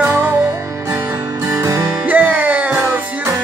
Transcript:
Yes, you.